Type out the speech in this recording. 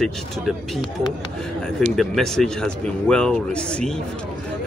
To the people. I think the message has been well received.